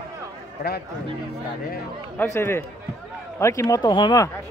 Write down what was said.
Prato, talher. Olha pra você ver. Olha que motorhome, ó.